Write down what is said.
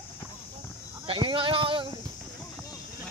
Cạnh.